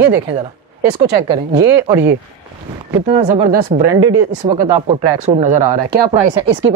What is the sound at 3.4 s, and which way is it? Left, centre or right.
Speech, right.